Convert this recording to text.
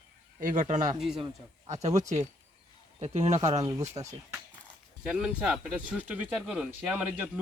এই ঘটনা? জি চেয়ারম্যান সাহেব। আচ্ছা বুঝছি, তা তুই না কারো, আমি বুঝতেছি। চেয়ারম্যান সাহেব, এটা সুষ্ঠু বিচার করুন, সে আমার ইজ্জত।